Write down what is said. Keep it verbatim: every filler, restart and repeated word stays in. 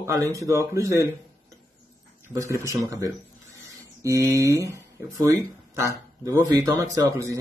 A lente do óculos dele. Depois que ele puxou meu cabelo. E eu fui, tá, devolvi, toma aqui seu óculos.